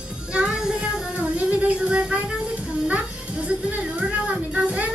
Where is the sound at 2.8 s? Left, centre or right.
Centre.